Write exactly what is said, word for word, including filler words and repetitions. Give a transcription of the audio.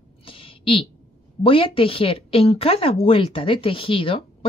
Y voy a tejer en cada vuelta de tejido.